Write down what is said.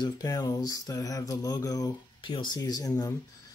Of panels that have the logo PLCs in them.